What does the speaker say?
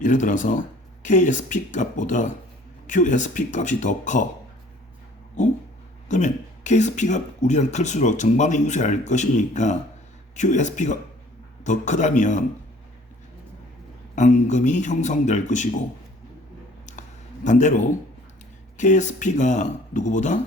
예를 들어서 KSP 값보다 QSP 값이 더 커. 어? 그러면 KSP가 우리랑 클수록 정반응이 우세할 것이니까 QSP가 더 크다면 앙금이 형성될 것이고, 반대로 KSP가 누구보다?